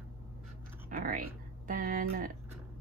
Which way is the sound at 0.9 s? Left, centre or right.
Right.